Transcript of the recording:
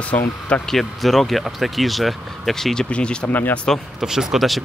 Są takie drogie apteki, że jak się idzie później gdzieś tam na miasto, to wszystko da się